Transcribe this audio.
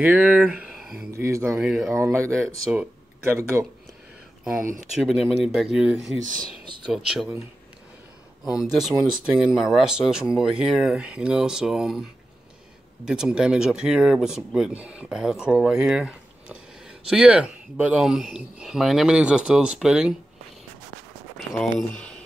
Here, these down here, I don't like that, so gotta go. Tube anemone back here, he's still chilling. This one is stinging my rastas from over here, you know, so did some damage up here with I had a coral right here. So yeah, but my anemones are still splitting.